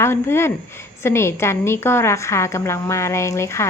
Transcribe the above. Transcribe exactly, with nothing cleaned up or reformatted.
เพื่อนๆเสน่ห์จันทร์นี่ก็ราคากำลังมาแรงเลยค่ะ